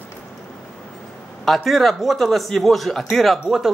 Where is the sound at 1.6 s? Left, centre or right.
Centre.